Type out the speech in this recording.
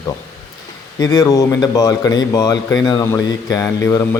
കേട്ടോ. ഇത് റൂമിന്റെ ബാൽക്കണി. ഈ ബാൽക്കണിനെ നമ്മൾ ഈ കാൻലിവറുമ്മൽ.